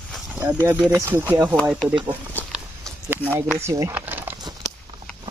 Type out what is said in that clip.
अभी अभी रेस्क्यू किया हुआ है, तो देखो कितना एग्रेसिव है।